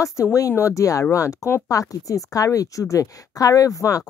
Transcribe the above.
Austin wey e no dey around, come pack e things, carry e children, carry van.